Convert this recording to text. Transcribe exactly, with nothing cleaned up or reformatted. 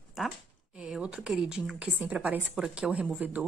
tá? É, outro queridinho que sempre aparece por aqui é o removedor.